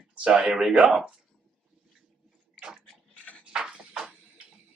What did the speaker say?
So here we go.